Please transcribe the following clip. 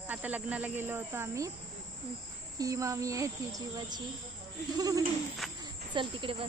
आता लग्नाला गेलो होतो आम्ही. ही मामी आहे ती जीवाची. चल तिकडे बस.